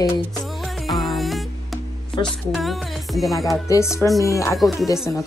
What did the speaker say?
Kids for school. And then I got this for me. I go through this in a